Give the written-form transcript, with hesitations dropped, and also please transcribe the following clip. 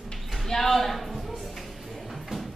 Y ahora.